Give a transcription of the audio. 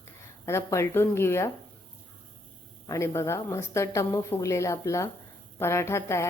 आता पलटून घेऊया आणि बघा, मस्त टम्म फुगलेला आपला पराठा तयार.